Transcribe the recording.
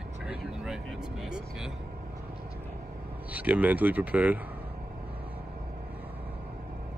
Right in the right headspace, okay? Just get mentally prepared.